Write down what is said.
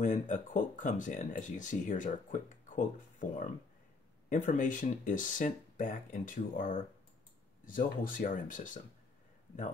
When a quote comes in, as you can see, here's our quick quote form. Information is sent back into our ZohoCRM system. Now,